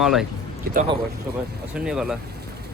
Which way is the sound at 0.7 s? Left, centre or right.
Right.